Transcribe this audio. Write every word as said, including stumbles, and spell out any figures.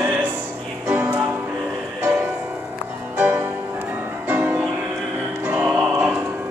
Si.